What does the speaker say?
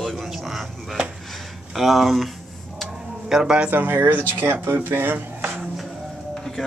Blue one's mine, but got a bathroom here that you can't poop in. You can.